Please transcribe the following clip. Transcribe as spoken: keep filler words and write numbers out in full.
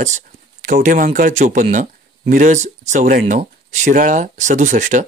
कवठे महांकाळ चोपन्न, मिरज चौऱ्याण्णव, शिराळा सदुसष्ट.